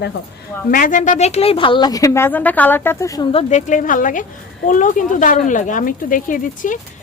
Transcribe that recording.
দেখো ম্যাজেন্টা দেখলেই ভাল লাগে, ম্যাজেন্টা কালারটা তো সুন্দর, দেখলেই ভাল লাগে, পরলেও কিন্তু দারুণ লাগে। আমি একটু দেখিয়ে দিচ্ছি।